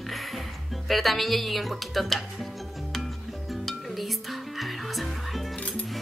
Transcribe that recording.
Pero también ya llegué un poquito tarde. Listo, a ver, vamos a probar.